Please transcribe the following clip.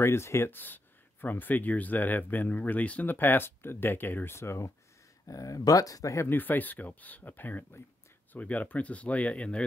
Greatest hits from figures that have been released in the past decade or so. But they have new face sculpts, apparently. So we've got a Princess Leia in there.